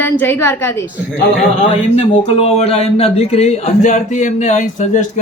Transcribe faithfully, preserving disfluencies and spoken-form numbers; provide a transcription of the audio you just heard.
જય દ્વારકાધીશ. આ- આ- આ એમને મોકલવા વાળા એમના દીકરી અંજારથી એમને અહીં સજેસ્ટ.